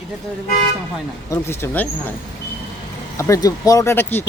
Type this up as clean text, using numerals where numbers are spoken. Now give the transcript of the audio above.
এটা তো এরকম সিস্টেম হয় না। ওরকম সিস্টেম নাই? হ্যাঁ। আপনার যে পরোটাটা কি?